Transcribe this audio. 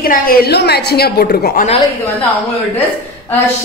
நாங்க எல்லோ மேட்சிங்கா போட்டிருக்கோம். அதனால இது வந்து அவங்களோட ட்ரெஸ்.